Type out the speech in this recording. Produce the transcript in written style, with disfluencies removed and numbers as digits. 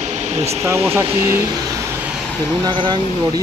Estamos aquí en una gran glorieta.